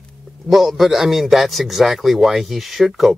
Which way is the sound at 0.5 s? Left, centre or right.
Centre.